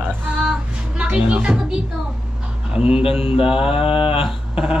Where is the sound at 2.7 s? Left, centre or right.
Right.